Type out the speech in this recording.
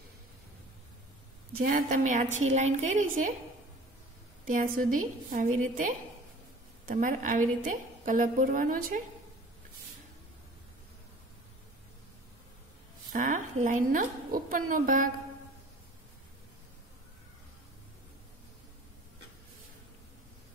જ્યાં તમે આછી લાઈન કરી છે ત્યાં સુધી આવી રીતે તમારે આવી રીતે કલર પૂરવાનો છે. આ લાઈનનો ઉપરનો ભાગ.